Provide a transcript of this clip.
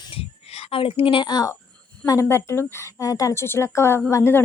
അവൾക്കിങ്ങനെ മനം പുരട്ടലും തലചുറ്റലൊക്കെ വന്നു.